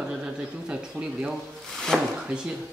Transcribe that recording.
这韭菜处理不了，这可惜。